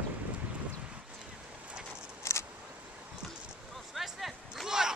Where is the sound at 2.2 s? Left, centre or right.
Left.